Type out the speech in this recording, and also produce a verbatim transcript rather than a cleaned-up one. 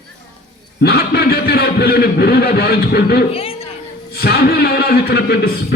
మహాత్మా జ్యోతిరావు పూలేని గురువుగా భావించుకుంటూ, సాహు మహారాజ్ ఇచ్చినటువంటి.